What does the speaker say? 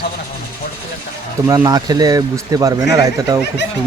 তোমরা না খেলে বুঝতে পারবে না, রায়তাটাও খুব সুন্দর।